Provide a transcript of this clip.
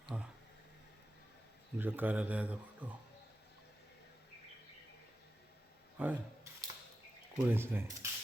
हा तुमच्या कार्यालयाचा फोटो आहे, कोणीच नाही.